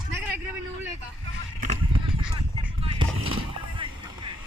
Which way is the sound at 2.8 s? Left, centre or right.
Centre.